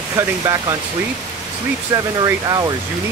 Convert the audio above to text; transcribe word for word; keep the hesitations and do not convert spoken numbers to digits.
Cutting back on sleep. Sleep seven or eight hours. You need